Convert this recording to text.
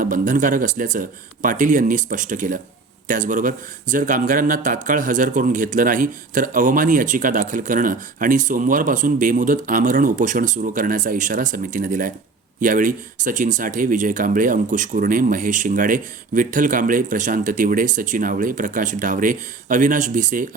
बंधनकारक असल्याचं पाटील यांनी स्पष्ट केलं. त्याचबरोबर जर कामगारांना तात्काळ हजर करून घेतलं नाही तर अवमान याचिका दाखल करणं आणि सोमवारपासून बेमुदत आमरण उपोषण सुरू करण्याचा इशारा समितीनं दिलाय. यावेळी सचिन साठे, विजय कांबळे, अंकुश कुरणे, महेश शिंगाडे, विठ्ठल कांबळे, प्रशांत तिवडे, सचिन आवळे, प्रकाश डावरे, अविनाश भिसे.